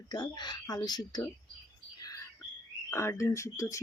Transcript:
ডাল, আলু সিদ্ধ আর ডিম সিদ্ধ।